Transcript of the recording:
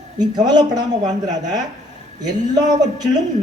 நீ கவலைப்படாம வாழ்ந்துராத, எல்லாவற்றிலும்.